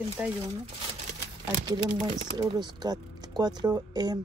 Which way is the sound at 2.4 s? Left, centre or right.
Centre.